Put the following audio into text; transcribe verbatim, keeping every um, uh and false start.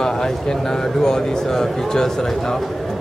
I can uh, do all these uh, features right now.